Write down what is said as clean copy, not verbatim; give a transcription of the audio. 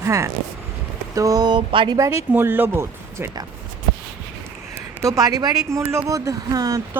হ্যাঁ, তো পারিবারিক মূল্যবোধ যেটা, তো পারিবারিক মূল্যবোধ, হ্যাঁ, তো।